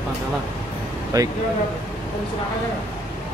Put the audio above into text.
Pangkalan. Baik.